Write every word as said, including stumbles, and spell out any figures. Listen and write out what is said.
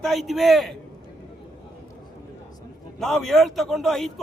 ಇದ್ವಿ. ನಾವು ಹೇಳ್ ತಗೊಂಡು ಐದು.